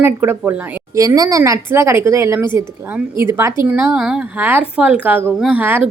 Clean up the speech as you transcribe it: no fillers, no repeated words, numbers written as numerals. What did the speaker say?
Nut கூட போடலாம். என்னென்ன நட்ஸ்லாம் கிடைக்குதோ எல்லாமே சேர்த்துக்கலாம். இது பார்த்தீங்கன்னா ஹேர் ஃபால்க்காகவும் ஹேர்